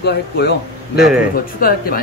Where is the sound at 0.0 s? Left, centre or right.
Left.